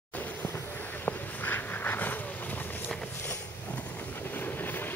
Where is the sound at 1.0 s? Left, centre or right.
Left.